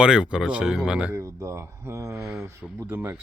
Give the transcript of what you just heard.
Говорив, коротше, Да, він мене. Говорив, да. Що будемо.